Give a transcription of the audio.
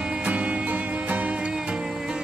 (no speech)